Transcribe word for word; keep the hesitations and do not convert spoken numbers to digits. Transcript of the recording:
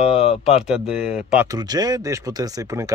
Partea de patru G, deci putem să-i punem.